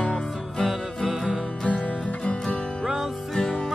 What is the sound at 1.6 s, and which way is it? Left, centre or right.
Music, left.